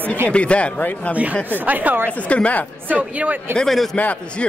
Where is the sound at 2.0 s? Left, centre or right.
Left.